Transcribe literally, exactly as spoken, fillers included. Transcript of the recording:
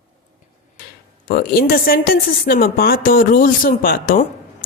இப்போ இந்த சென்டென்சஸ் நம்ம பார்த்தோம், ரூல்ஸும் பார்த்தோம்.